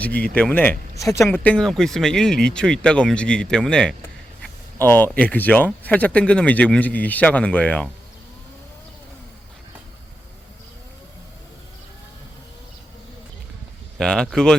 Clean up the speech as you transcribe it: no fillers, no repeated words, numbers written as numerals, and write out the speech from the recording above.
움직이기 때문에 살짝 뭐 당겨놓고 있으면 1, 2초 있다가 움직이기 때문에 예, 그죠? 살짝 당겨놓으면 이제 움직이기 시작하는 거예요. 자, 그건.